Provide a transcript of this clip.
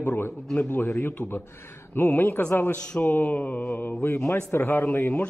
Не блогер, ютубер. Ну, мені казали, що ви майстер гарний. Можете